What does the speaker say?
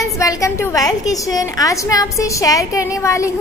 Welcome to well kitchen. आज मैं आपसे शेयर करने वाली हूँ।